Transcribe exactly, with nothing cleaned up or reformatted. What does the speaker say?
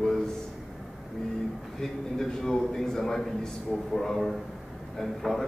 Was we take individual things that might be useful for our end product.